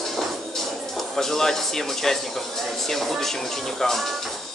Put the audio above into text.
Пожелать всем участникам, всем будущим ученикам.